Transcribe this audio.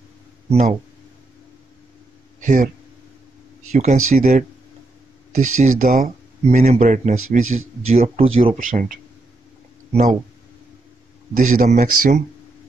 Now here you can see that this is the minimum brightness, which is up to 0%. Now this is the maximum.